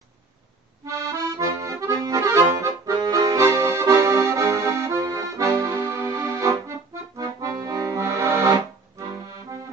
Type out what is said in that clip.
(no speech)